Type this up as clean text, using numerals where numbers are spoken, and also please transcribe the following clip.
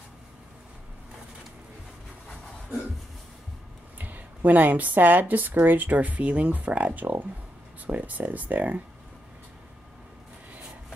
When I am sad, discouraged, or feeling fragile. That's what it says there.